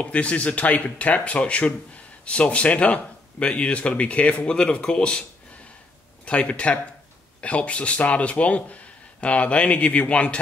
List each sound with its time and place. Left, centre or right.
0.0 s speech: left
6.2 s speech: left